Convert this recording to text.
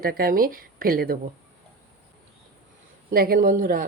এটাকে আমি ফেলে দেবো। দেখেন বন্ধুরা,